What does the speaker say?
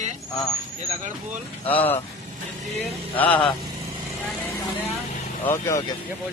ये दगड़ फूल. ये तीर. हा हा ओके ओके. ये.